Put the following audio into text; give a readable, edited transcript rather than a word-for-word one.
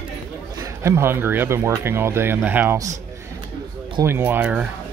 I'm hungry. I've been working all day in the house, pulling wire.